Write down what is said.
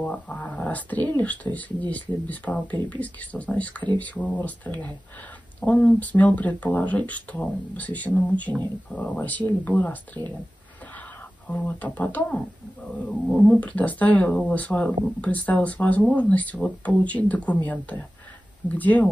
О расстреле, что если 10 лет без права переписки, то значит, скорее всего, его расстреляли. Он смел предположить, что священномученик Василий был расстрелян. Вот. А потом ему представилась возможность вот получить документы, где